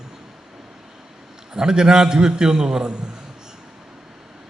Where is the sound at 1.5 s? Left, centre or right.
Right.